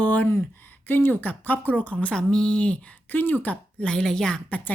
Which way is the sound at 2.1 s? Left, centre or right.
Centre.